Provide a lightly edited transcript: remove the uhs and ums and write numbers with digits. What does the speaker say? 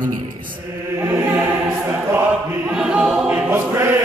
Areas.